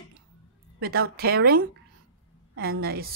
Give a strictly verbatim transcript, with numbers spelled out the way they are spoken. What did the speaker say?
Without tearing, and it's